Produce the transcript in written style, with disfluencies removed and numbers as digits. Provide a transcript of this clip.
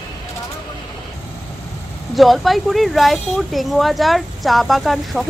জলপাইগুড়ির রায়পুর, ডেঙ্গুয়াঝাড় চা বাগান সহ